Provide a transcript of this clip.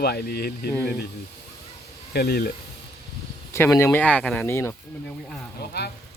ไหวเลยเห็นเลยดิ แค่นี้แหละ แค่มันยังไม่อ้าขนาดนี้เนาะ มันยังไม่อ้าออก